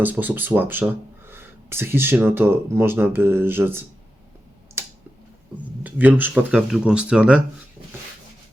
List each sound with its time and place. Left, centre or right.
0.0 s speech: centre
5.8 s speech: centre